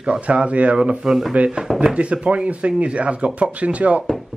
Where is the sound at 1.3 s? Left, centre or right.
Right.